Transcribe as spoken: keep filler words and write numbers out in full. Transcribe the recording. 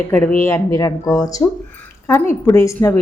ఎక్కడివి అని మీరు అనుకోవచ్చు, కానీ ఇప్పుడు తీసిన.